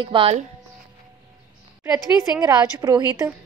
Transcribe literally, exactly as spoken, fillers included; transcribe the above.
Iqbal, Prithvi Singh Rajpurohit.